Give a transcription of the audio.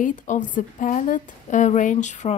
Of the palette range from